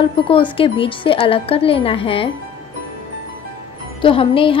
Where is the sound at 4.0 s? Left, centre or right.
Centre.